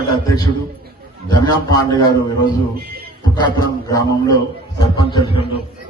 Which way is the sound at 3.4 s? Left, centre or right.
Centre.